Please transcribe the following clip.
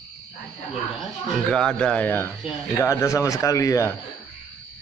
Ya nggak ada. Nggak ada ya. Nggak ada sama sekali ya.